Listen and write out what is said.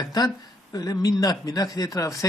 Böyle minnak minnak etrafı.